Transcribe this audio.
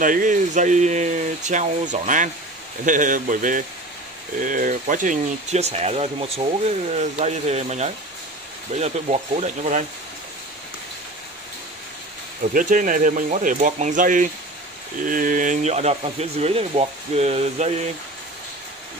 Lấy cái dây treo giỏ lan, bởi vì quá trình chia sẻ rồi thì một số cái dây thì mình ấy, bây giờ tôi buộc cố định nó vào đây. Ở phía trên này thì mình có thể buộc bằng dây nhựa được, còn phía dưới thì buộc dây.